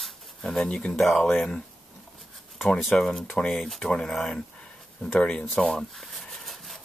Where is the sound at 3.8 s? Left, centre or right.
Left.